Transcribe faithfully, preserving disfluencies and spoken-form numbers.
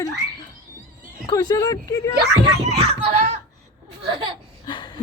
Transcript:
Koşarak geliyor.